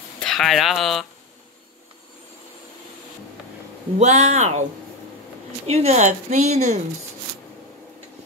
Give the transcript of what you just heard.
Ta-da! Wow! You got Thanos!